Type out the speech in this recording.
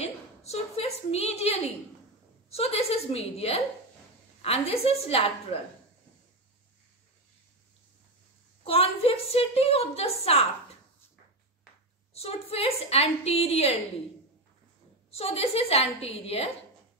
Should face medially. So this is medial and this is lateral. Convexity of the shaft should face anteriorly. So this is anterior.